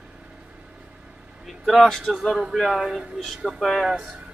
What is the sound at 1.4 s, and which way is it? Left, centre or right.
Speech, centre.